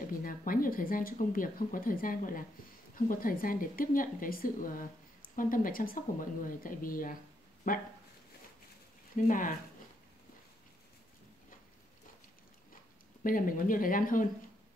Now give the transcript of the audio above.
Vì là quá nhiều thời gian cho công việc, không có thời gian, gọi là không có thời gian để tiếp nhận cái sự quan tâm và chăm sóc của mọi người, tại vì bận. Nhưng mà bây giờ mình có nhiều thời gian hơn.